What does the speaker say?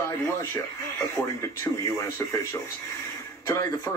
Russia, according to two U.S. officials. Tonight, the first.